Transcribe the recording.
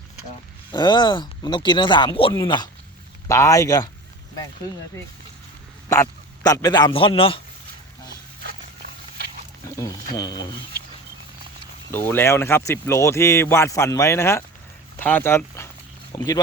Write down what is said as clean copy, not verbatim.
เออ มันต้องกินทั้งสามคนนู่นนะ ตายกะ แบ่งครึ่งเลยพี่ ตัดไปสามท่อนเนาะ อื้อหือ ดูแล้วนะครับ10 โลที่วาดฝันไว้นะฮะ ถ้าจะ ผมคิดว่า